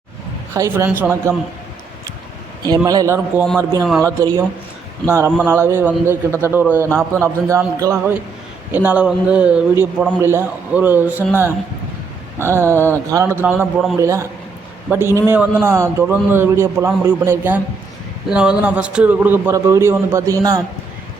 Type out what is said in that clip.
Hi friends, வணக்கம். என் மேலே எல்லோரும் கோவமாக இருப்பீங்கன்னு நல்லா தெரியும். நான் ரொம்ப நாளாகவே வந்து கிட்டத்தட்ட ஒரு 40-45 நாட்களாகவே என்னால் வந்து வீடியோ போட முடியல. ஒரு சின்ன காரணத்தினால தான் போட முடியல. பட் இனிமேல் வந்து நான் தொடர்ந்து வீடியோ போடலான்னு முடிவு பண்ணியிருக்கேன். இதில் வந்து நான் ஃபஸ்ட்டு கொடுக்க போகிற இப்போ வீடியோ வந்து பார்த்தீங்கன்னா,